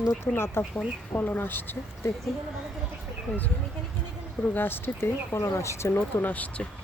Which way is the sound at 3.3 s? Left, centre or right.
Left.